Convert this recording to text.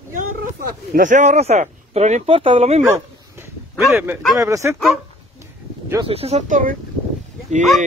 Yo, Rosa. No se llama Rosa, pero no importa, de lo mismo. Mire, yo me presento. Yo soy César Torres y